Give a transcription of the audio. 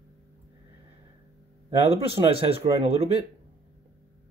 The bristlenose has grown a little bit.